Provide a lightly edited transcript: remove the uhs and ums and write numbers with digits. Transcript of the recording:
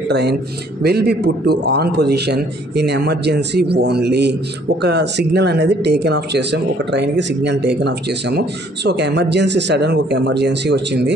Train will be put to on position in emergency only. ఒక signal అనేది taken of చేసాము, ఒక ట్రైన్కి signal taken of చేసాము. సో ఒక ఎమర్జెన్సీ, సడన్గా ఒక ఎమర్జెన్సీ వచ్చింది.